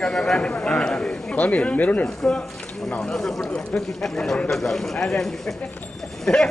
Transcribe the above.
స్వామి మీరు.